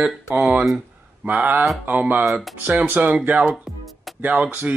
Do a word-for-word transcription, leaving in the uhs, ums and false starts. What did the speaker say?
On my on my Samsung Gal- Galaxy.